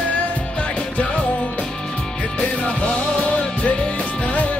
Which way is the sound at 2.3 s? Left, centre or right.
Left.